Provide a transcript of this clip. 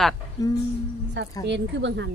อืม ชัดเจนคือเบิ่งหัน